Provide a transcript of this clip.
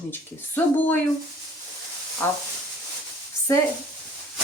З собою, а все.